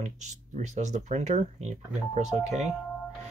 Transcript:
Just resize the printer, and you're going to press OK.